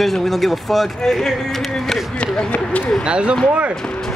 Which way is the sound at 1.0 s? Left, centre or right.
Centre.